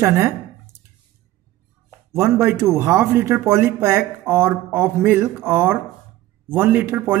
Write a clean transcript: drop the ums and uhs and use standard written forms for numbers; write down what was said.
है 1/2 half litre polypack और of milk और 1 लीटर।